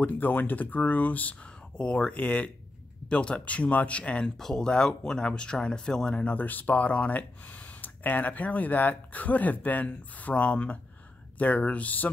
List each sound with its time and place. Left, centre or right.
0.0 s speech: left
4.4 s speech: centre
6.3 s speech: left